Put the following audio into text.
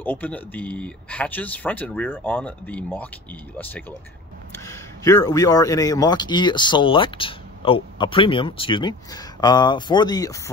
Open the hatches front and rear on the Mach-E. Let's take a look. Here we are in a Mach-E Select, oh, a premium, excuse me. For the